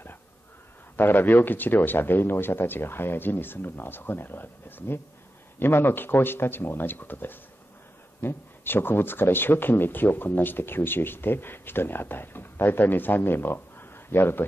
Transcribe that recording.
だから病気治療者、霊能者たちが早死にするのはそこにあるわけですね。今の気功師たちも同じことです。ね、植物から一生懸命気をこんなして吸収して人に与える。大体2、3名もやると。